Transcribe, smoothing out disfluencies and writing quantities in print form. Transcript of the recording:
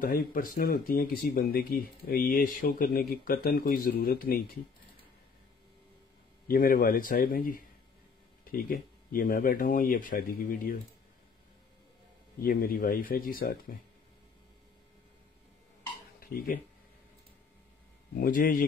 इंतहाई पर्सनल होती हैं किसी बंदे की, ये शो करने की कतन कोई ज़रूरत नहीं थी। ये मेरे वालिद साहिब हैं जी, ठीक है। ये मैं बैठा हूँ, ये अब शादी की वीडियो है। ये मेरी वाइफ है जी साथ में, ठीक है। मुझे ये।